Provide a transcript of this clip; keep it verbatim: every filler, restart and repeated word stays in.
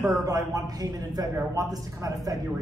But I want payment in February. I want this to come out of February.